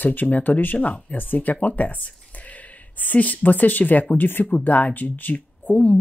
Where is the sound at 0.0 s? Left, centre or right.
Left.